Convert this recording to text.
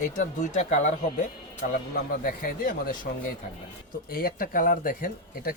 এটার দুইটা কালার হবে, কালারগুলো আমরা দেখাই দিই, আমাদের সঙ্গেই থাকবেন। তো এই একটা কালার দেখেন, এটা।